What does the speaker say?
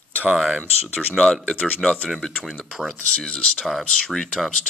Times, if there's nothing in between the parentheses, it's times 3 times